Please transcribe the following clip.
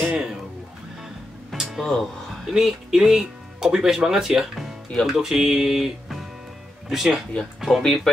Oh. Ini copy paste banget sih ya. Iya. Untuk si dusnya. Iya. Copy.